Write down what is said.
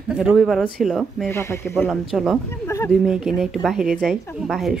রবিবারও ছিল, মেয়ের পাপাকে বললাম চলো দুই মেয়েকে নিয়ে একটু বাহিরে যাই, বাহিরে।